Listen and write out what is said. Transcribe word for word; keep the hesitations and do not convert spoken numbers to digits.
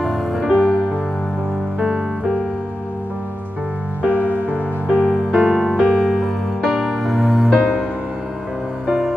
(no speech)